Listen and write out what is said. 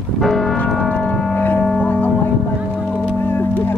A white one too.